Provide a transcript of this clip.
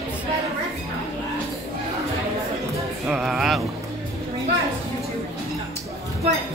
Wow.